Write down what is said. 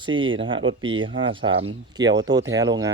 ซี่นะฮะรถปี 53 เกียร์ออโต้แท้โรงงาน